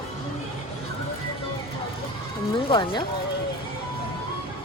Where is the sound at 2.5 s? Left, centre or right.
Centre.